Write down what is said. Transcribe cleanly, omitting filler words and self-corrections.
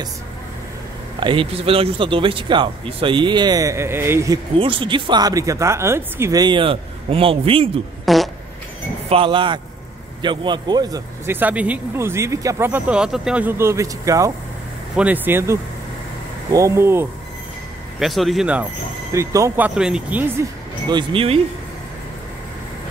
Aí a gente precisa fazer um ajustador vertical. Isso aí é recurso de fábrica, tá? Antes que venha um mal-vindo falar de alguma coisa, vocês sabem, inclusive, que a própria Toyota tem um ajustador vertical fornecendo como peça original. Triton 4N15 2000 e...